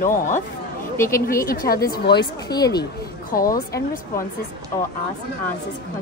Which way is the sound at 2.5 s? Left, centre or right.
Centre.